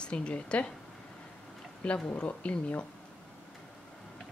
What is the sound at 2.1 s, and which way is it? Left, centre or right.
Speech, left.